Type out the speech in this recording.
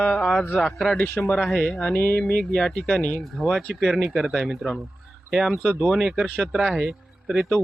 आज 11 डिसेंबर आहे आणि मी या ठिकाणी गव्हाची पेरणी करत आहे मित्रांनो. हे आमचं 2 एकर क्षेत्र आहे. तर इथं.